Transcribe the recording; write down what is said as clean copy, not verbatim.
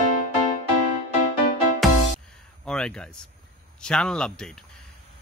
Alright guys, channel update.